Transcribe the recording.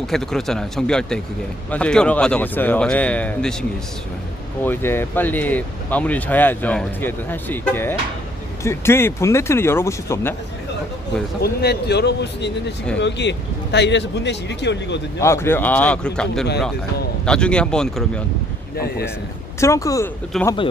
계속 그렇잖아요. 정비할 때 그게 합격 못 맞아요, 여러 가지 있어요. 받아가지고 여러 가지 예. 힘드신 게 있으시죠. 그거 이제 빨리 마무리를 져야죠. 네. 어떻게든 할 수 있게. 뒤에 본네트는 열어보실 수 없나요? 그래서? 본네트 열어볼 수는 있는데 지금 네. 여기 다 이래서 본넷이 이렇게 열리거든요. 아, 그래요? 아, 그렇게 안 되는구나. 네. 나중에 한번 그러면 한번 보겠습니다. 트렁크 좀 한번.